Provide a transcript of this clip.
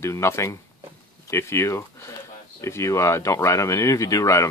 Do nothing if you don't ride them, and even if you do ride them,